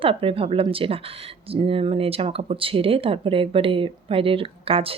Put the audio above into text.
তারপরে ভাবলাম যে না, মানে জামা কাপড় ছেড়ে তারপরে একবারে বাইরের কাজ।